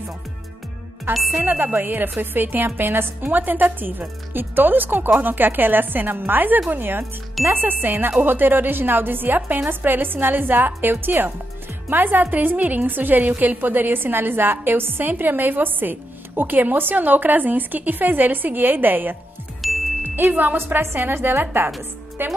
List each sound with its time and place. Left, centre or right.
1.1 s a woman's voice: right
19.6 s music: centre
20.2 s a woman's voice: right
20.5 s a woman's voice: right